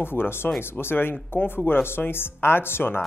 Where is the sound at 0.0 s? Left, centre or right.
Left.